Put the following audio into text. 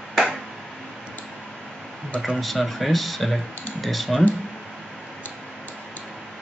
Bottom surface, select this one.